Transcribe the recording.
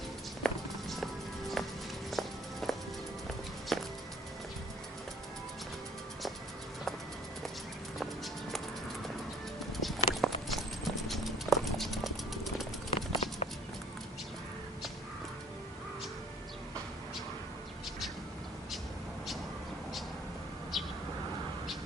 (no speech)